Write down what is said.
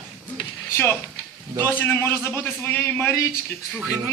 Що, досі не можу забути своєї Марічки. Слухай, ну.